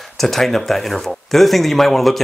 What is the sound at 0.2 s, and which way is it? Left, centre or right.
Speech, centre.